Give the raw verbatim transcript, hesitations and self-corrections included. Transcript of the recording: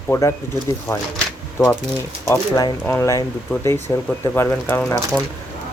Product যদি হয় তো আপনি অফলাইন, অনলাইন দুটোতেই সেল করতে পারবেন, কারণ এখন।